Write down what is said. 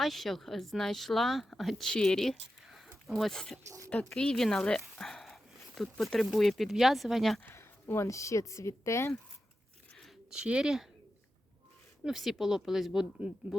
Хащах знайшла чері. Ось такий він, але тут потребує підв'язування. Вон ще цвіте чері. Ну, всі полопались, бо